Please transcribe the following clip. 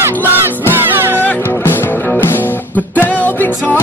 Lives Matter. But there'll be time.